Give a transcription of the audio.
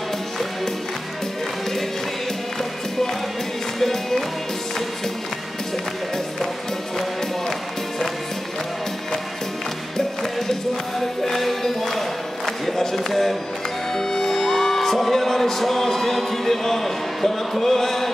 Écrire un petit bois, puisque l'amour c'est tout. Ce qu'il reste entre toi et moi, ça nous suivra partout. Lequel de toi, lequel de moi dira je t'aime, sans rien en échange, rien qui dérange, comme un poème.